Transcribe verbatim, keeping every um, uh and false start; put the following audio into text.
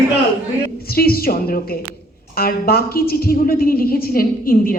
শ্রীশচন্দ্রকে, আর বাকি চিঠিগুলো তিনি লিখেছিলেন ইন্দিরা।